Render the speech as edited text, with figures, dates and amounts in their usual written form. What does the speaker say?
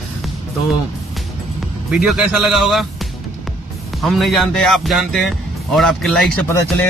तो वीडियो कैसा लगा होगा हम नहीं जानते, आप जानते हैं और आपके लाइक से पता चलेगा।